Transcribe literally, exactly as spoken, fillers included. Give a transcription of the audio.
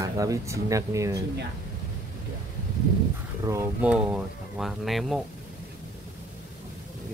Tapi jinak nih. Jinak. Bromo sama Nemo.